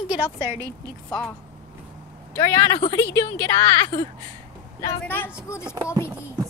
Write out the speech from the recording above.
Get up there, dude. You can fall. Doriana, what are you doing? Get off! No, we're not in school, just call me D's.